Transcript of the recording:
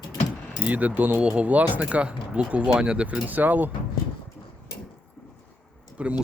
Їде до нового власника, блокування диференціалу.